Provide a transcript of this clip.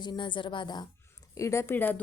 नजरबाधा, इडापिडा.